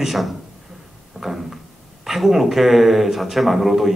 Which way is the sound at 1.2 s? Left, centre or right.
Centre.